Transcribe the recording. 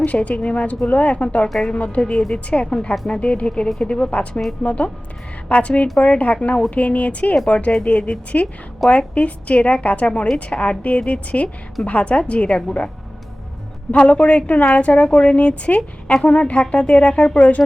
সেই চিংড়ি মাছগুলো এখন তরকারির মধ্যে দিয়ে দিচ্ছি। এখন ঢাকনা দিয়ে ঢেকে রেখে দিব 5 মিনিট মতো। 5 মিনিট পরে ঢাকনা উঠিয়ে নিয়েছি। এ পর্যায়ে দিয়ে দিচ্ছি কয়েক পিস চেরা কাঁচামরিচ আর দিয়ে দিচ্ছি ভাজা জিরা গুঁড়া। ভালো করে একটু নাড়াচাড়া করে নিচ্ছি। এখন আর ঢাকনা দিয়ে রাখার প্রয়োজন।